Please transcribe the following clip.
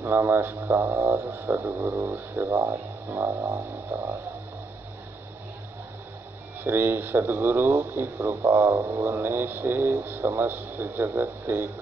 नमस्कार सद्गुरु शिवात्माराम दास। श्री सद्गुरु की कृपा होने से समस्त जगत के।